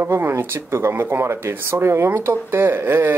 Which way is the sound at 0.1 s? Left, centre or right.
Right.